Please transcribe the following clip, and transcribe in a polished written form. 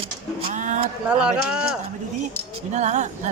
น่ารักอ่ะ ตามไปดูดิน่ารักอ่ะ